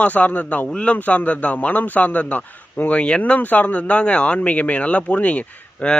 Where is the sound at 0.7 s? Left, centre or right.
Left.